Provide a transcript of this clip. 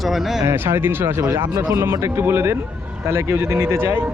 হ্যাঁ, 350-র আশেপাশে। আপনার ফোন নম্বরটা একটু বলে দেন, তাহলে কেউ যদি নিতে চায়।